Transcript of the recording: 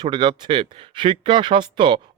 ছুটে যাচ্ছে। শিক্ষা, স্বাস্থ্য।